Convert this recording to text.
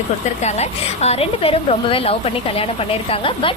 கொடுத்துருக்காங்க. ரெண்டு பேரும் ரொம்பவே லவ் பண்ணி கல்யாணம் பண்ணியிருக்காங்க. பட்